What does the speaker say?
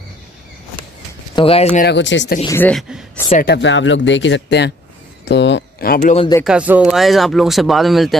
तो गाइस मेरा कुछ इस तरीके से सेटअप है, आप लोग देख ही सकते हैं। तो आप लोगों ने देखा। सो गाइस आप लोगों से बाद में मिलते हैं।